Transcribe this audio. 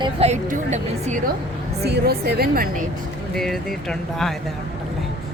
52000718. ഇവിടെ എഴുതിയിട്ടുണ്ട്. ആ, ഇതുണ്ടല്ലേ.